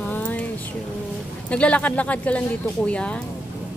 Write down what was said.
Ay, sure. Naglalakad-lakad ka lang dito, kuya?